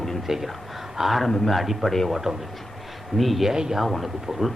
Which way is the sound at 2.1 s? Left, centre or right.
Centre.